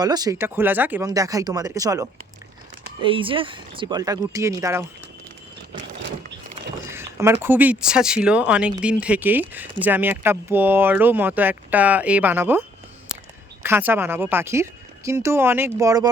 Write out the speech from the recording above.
চলো সেইটা খোলা যাক এবং দেখাই তোমাদেরকে। চলো, এই যে ত্রিপলটা গুটিয়ে নি, দাঁড়াও। আমার খুবই ইচ্ছা ছিল অনেক দিন থেকেই যে আমি একটা বড় মতো একটা বানাবো, খাঁচা বানাবো পাখির, কিন্তু অনেক বড় বড়।